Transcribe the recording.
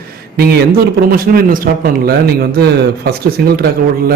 நீங்கள் எந்த ஒரு ப்ரொமோஷனுமே இன்னும் ஸ்டார்ட் பண்ணல. நீங்கள் வந்து first single track ரோடில்.